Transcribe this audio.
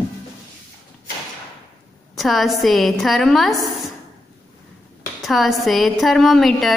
थ से थर्मस, थ से थर्मोमीटर।